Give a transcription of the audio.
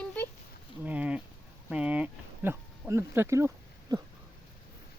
Me, me. Loh, ano kilo? Loh.